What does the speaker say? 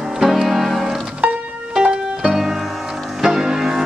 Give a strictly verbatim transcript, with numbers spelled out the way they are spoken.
(no speech)